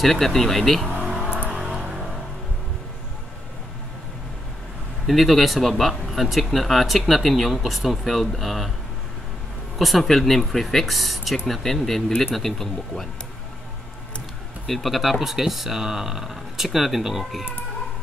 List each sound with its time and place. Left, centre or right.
0.0 s speech: centre
1.5 s vehicle: right
5.0 s speech: centre
9.8 s speech: centre
14.7 s speech: centre